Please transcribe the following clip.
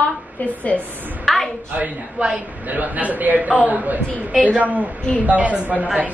Hypothesis. I. Oh, yun nga. Y. Dalawa, nasa tier 3 na ako eh. T. Ilang E. thousand pa ng I.